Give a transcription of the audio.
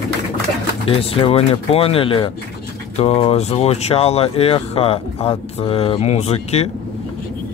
Если вы не поняли, то звучало эхо от музыки.